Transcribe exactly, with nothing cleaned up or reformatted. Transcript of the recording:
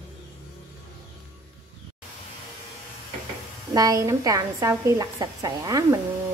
Đây, nấm tràm sau khi lặt sạch sẽ mình.